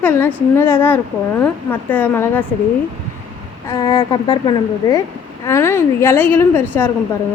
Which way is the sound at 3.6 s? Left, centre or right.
Centre.